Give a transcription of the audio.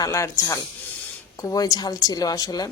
আর ঝাল, খুবই ঝাল ছিল আসলে।